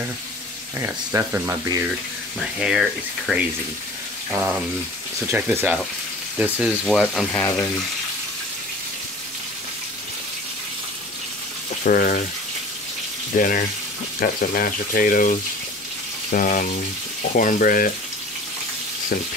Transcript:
I got stuff in my beard. My hair is crazy. So check this out. This is what I'm having for dinner. Got some mashed potatoes, some cornbread, some